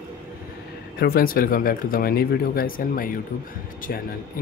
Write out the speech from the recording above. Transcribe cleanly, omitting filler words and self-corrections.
Hello friends, welcome back to the my new video guys and my YouTube channel.